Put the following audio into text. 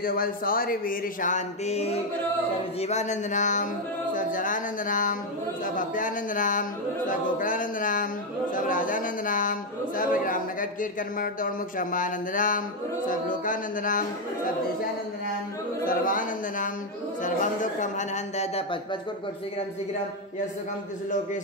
बल सौर्य वीर शांति सर्व जीवानंद नाम, सब जनानंद नाम, सब अभ्यानंद नाम, सब गोकुलानंद नाम, सब राजानंद नाम, सब ग्राम नगर कीट कर्म दौड़मुख शमानंद नाम, सब लोकानंद नाम, सब देशानंद नाम, सर्वानंद नाम, सर्वम दुखम हन हन दय पच पच कुट कुट शीघ्रम शीघ्रम यह सुखम तिस लोके।